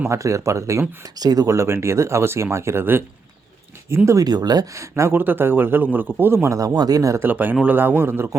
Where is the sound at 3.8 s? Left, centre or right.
Right.